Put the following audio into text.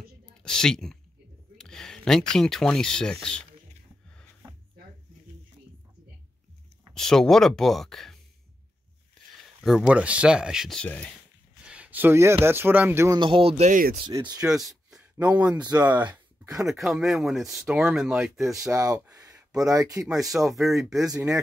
Seton, 1926. So what a book. Or what a set, I should say. So yeah, that's what I'm doing the whole day. It's just no one's gonna come in when it's storming like this out. But I keep myself very busy. And